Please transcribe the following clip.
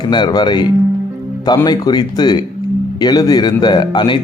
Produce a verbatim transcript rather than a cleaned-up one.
வரை தம்மை குறித்து எழுதியிருந்த அனைத்து.